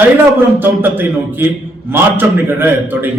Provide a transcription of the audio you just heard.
தைலாபுரம் தோட்டத்தை நோக்கி மாற்றம் நிகழ தொடங்கி.